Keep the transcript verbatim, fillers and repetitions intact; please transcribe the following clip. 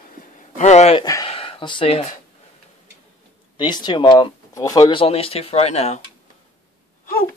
Alright, let's see. These two, Mom. We'll focus on these two for right now. Oh.